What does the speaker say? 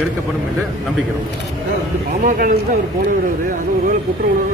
எடுக்கப்படும் என்று நம்புகிறோம். பாமக அவர் போனவர், அது ஒருவேளை குற்ற உணர்வு.